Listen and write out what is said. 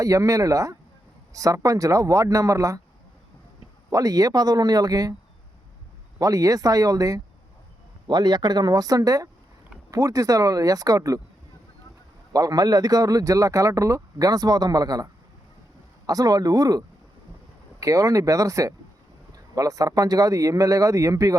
ఎమ్మెల్యేలా, సర్పంచ్లా, ward నెంబర్లా? వాళ్ళు ఏ పదవులు ఉన్నాయి వాళ్ళకి? వాళ్ళు ఏ స్థాయి వాళ్ళది? వాళ్ళు ఎక్కడికన్నా వస్తుంటే పూర్తి స్థాయిలో ఎస్కాట్లు, వాళ్ళకి మళ్ళీ అధికారులు, జిల్లా కలెక్టర్లు ఘనస్వాగతం పలకాల. అసలు వాళ్ళు ఊరు కేవలం నీ బెదర్సే. వాళ్ళ సర్పంచ్ కాదు, ఎమ్మెల్యే కాదు, ఎంపీ కాదు.